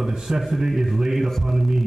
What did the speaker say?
Necessity is laid upon me.